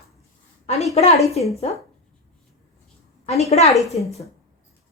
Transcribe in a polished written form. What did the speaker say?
आणि इकडं 2.5 इंच आणि इकडं 2.5 इंच.